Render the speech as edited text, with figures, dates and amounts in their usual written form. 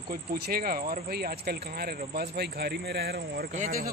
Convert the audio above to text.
कोई पूछेगा और भाई आजकल कहाँ रह रहे हो? बस भाई घर ही में रह रहा हूँ और कहाँ।